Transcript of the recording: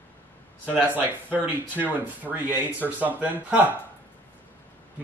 So that's like 32 and 3/8 or something. Huh.